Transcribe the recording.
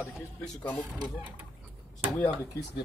The keys, please, you can move closer. So we have the keys. The